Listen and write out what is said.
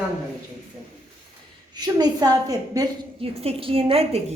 Döneceksin. Şu mesafe bir yüksekliği nerede?